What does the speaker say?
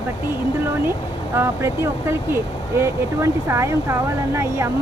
కాబట్టి ఇందులోని ప్రతి ఒక్కరికి ఎటువంటి సాయం కావాలన్నా ఈ అమ్మ.